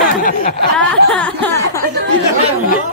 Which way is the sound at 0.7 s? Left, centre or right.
Centre.